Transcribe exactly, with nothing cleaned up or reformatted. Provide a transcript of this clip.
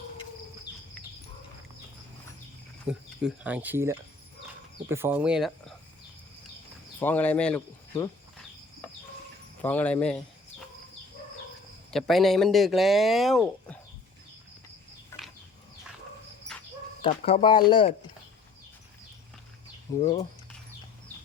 อืออือหางชี้แล้ว ไปฟ้องแม่แล้ว ฟ้องอะไรแม่ลูกหึ ฟ้องอะไรแม่ จะไปไหนมันดึกแล้ว กลับเข้าบ้านเลิศ โอ้